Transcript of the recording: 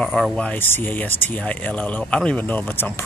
Castillo. I don't even know if I'm